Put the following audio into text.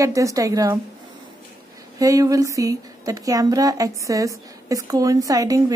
At this diagram, here you will see that camera axis is coinciding